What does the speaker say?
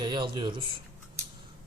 Alıyoruz.